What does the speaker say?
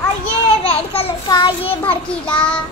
और ये red colour का, ये भड़कीला।